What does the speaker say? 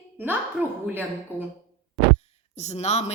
на прогулянку. З нами.